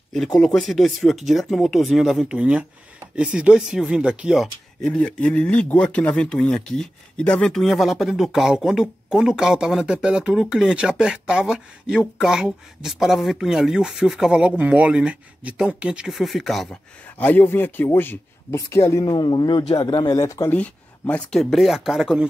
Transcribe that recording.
Ele colocou esses dois fios aqui direto no motorzinho da ventoinha. Esses dois fios vindo aqui, ó, ele ligou aqui na ventoinha aqui, e da ventoinha vai lá para dentro do carro. Quando o carro tava na temperatura, o cliente apertava e o carro disparava a ventoinha ali, o fio ficava logo mole, né? De tão quente que o fio ficava. Aí eu vim aqui hoje, busquei ali no meu diagrama elétrico ali, mas quebrei a cara que eu não